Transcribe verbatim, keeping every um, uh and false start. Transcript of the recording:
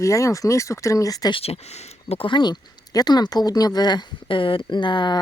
W miejscu, w którym jesteście. Bo kochani, ja tu mam południowe na